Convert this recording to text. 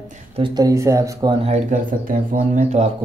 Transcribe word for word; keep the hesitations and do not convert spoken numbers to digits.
तो इस तरीके से ऐप्स को अनहाइड कर सकते हैं फ़ोन में। तो आपको।